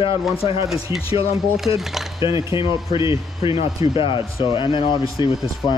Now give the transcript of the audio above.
Once I had this heat shield unbolted, then it came out pretty not too bad. So, and then obviously with this flange.